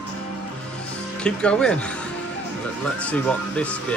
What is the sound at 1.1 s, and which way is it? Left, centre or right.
Speech, centre.